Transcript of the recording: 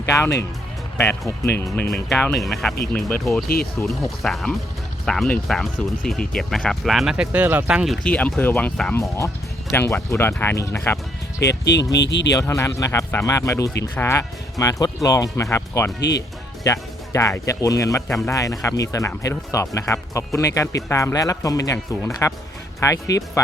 091 861 1191 นะครับ อีกหนึ่งเบอร์โทรที่ 063 313 0447 นะครับ ร้านนัทแทรกเตอร์เราตั้งอยู่ที่อำเภอวังสามหมอ จังหวัดอุดรธานีนะครับ เพจจริงมีที่เดียวเท่านั้นนะครับ สามารถมาดูสินค้ามาทดลองนะครับ ก่อนที่จะจ่ายจะโอนเงินมัดจำได้นะครับ มีสนามให้ทดสอบนะครับ ขอบคุณในการติดตามและรับชมเป็นอย่างสูงนะครับ ท้ายคลิปฝาก